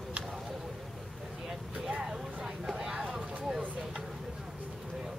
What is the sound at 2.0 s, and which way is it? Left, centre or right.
Vehicle, centre.